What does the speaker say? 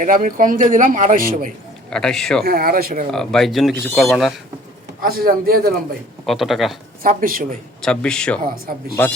এটা আমি কম দিয়ে দিলাম 2800 ভাই। 2800? হ্যাঁ, 2800 টাকা। ভাইয়ের জন্য কিছু করবা না? আশি যান, দিয়ে দিলাম ভাই। কত টাকা? 2600 ভাই। 2600? হ্যাঁ, 2600।